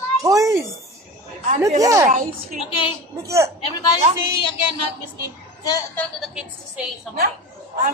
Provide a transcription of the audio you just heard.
Toys. Look here. Okay. Look here. Everybody say again, not Miss Lee. Tell to the kids to say something.